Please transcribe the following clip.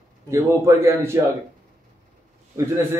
कि वो ऊपर गया, नीचे आ गए। इतने से।